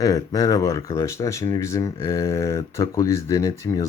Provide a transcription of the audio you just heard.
Evet, merhaba arkadaşlar. Şimdi bizim Takoliz denetim.